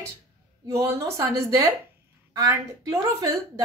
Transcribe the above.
You all know sun is there, and chlorophyll,